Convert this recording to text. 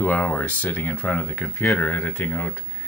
Hours sitting in front of the computer editing out.